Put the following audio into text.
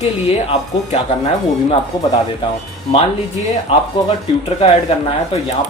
के लिए आपको क्या करना है वो भी मैं आपको बता देता हूँ। मान लीजिए आपको अगर ट्विटर का ऐड करना है तो यहाँ